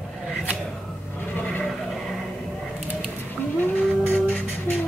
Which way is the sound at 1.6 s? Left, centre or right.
Centre.